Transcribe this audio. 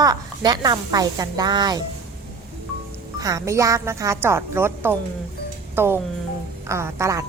แนะนำไปกันได้ หาไม่ยากนะคะ จอดรถตรง ตลาด